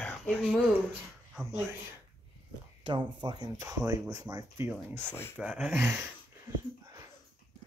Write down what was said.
It moved. I'm like, don't fucking play with my feelings like that.